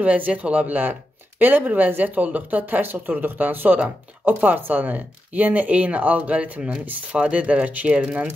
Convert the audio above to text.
Vəziyyət ola bilər. Belə bir vəziyyət olduqda tərs oturduqdan sonra o parçanı yenə eyni alqoritmdən istifadə edərək yerindən.